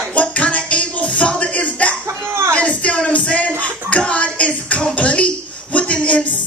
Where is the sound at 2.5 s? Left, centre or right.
Left.